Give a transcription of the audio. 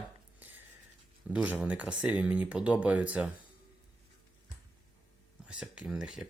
Дуже вони красиві, мені подобаються. Ось який в них як.